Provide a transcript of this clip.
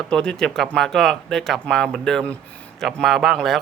ตัวที่เจ็บกลับมาก็ได้กลับมาเหมือนเดิมกลับมาบ้างแล้ว